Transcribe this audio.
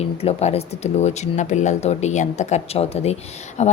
ఇంట్లో పరిస్థితులు, చిన్న పిల్లలతోటి ఎంత ఖర్చు అవుతుంది.